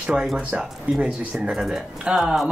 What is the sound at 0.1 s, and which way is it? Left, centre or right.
Speech, centre.